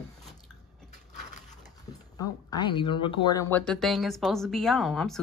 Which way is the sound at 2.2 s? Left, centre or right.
Centre.